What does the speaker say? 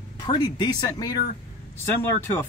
Pretty decent meter, similar to a